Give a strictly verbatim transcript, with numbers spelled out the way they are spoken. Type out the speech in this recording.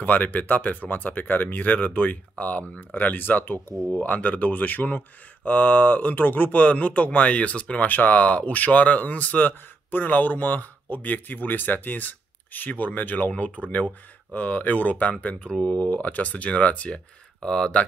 Că va repeta performanța pe care Mirel Rădoi a realizat-o cu Under douăzeci și unu. Uh, într-o grupă nu tocmai, să spunem așa, ușoară, însă până la urmă obiectivul este atins și vor merge la un nou turneu uh, european pentru această generație. Uh, dacă